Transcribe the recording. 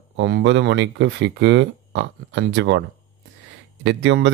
9 മണിക്ക് ഫിഖ് 5 പാഠം. 29.